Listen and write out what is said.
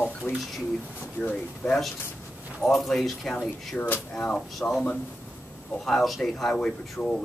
Police Chief Gary Best, Auglaize County Sheriff Al Solomon, Ohio State Highway Patrol